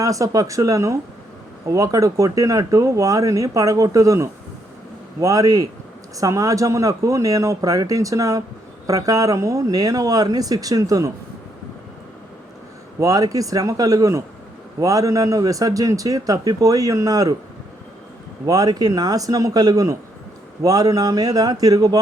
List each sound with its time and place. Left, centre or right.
0.0 s speech: right
13.0 s speech: right
18.4 s speech: right